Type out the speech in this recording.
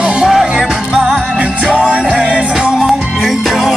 Everybody join hands, come on and join.